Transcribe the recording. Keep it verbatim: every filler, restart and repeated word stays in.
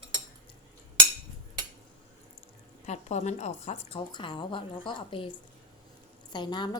ผัดพอมันออกขาวๆเราก็เอาไป ใส่น้ำแล้ว